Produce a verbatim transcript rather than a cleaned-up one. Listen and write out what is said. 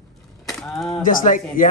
Just Ah, parang like,